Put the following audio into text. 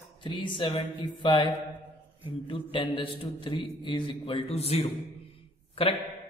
375 into 10 raised to 3 is equal to 0. Correct?